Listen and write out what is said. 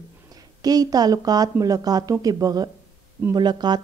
कई ताल्लुकात मुलाकातों।